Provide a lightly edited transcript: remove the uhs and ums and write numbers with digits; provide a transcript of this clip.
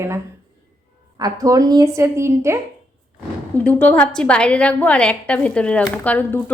না। আর থোর নিয়ে এসছে তিনটে, দুটো ভাবছি বাইরে রাখবো আর একটা ভেতরে রাখবো, কারণ দুটো।